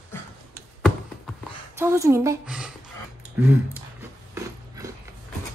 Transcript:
청소 중인데?